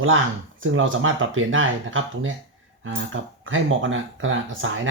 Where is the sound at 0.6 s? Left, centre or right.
Right.